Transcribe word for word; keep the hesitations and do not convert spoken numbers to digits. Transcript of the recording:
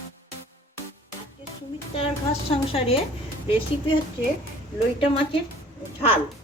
আজকে সুমিত্রার ঘর সংসারে রেসিপি হচ্ছে লইটা মাছের ঝাল।